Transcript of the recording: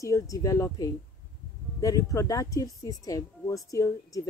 Still developing. The reproductive system was still developing.